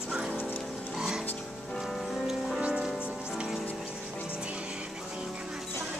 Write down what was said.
Timothy, come on, smile.